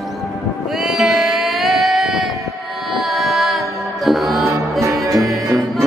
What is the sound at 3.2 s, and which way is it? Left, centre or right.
Music, centre.